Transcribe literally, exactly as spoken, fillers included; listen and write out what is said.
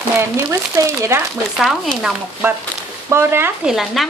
Mềm như whisky vậy đó, mười sáu ngàn đồng một bịch. Borat thì là năm.